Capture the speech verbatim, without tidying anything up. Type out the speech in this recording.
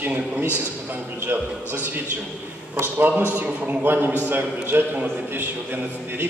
Комісії з питань бюджету засвідчив про складності у формуванні місцевих бюджетів на дві тисячі одинадцятий рік.